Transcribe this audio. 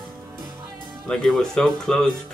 Like it was so close.